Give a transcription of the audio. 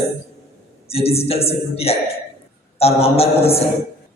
যে digital security act, তার মামলায় করেছেন।